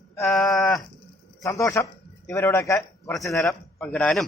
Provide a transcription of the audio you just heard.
സന്തോഷം ഇവരോടൊക്കെ കുറച്ച് നേരം പങ്കിടാനും.